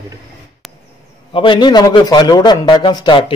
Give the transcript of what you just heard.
അപ്പോൾ ഇനി നമുക്ക് ഫലൂഡ ഉണ്ടാക്കാൻ സ്റ്റാർട്ട്.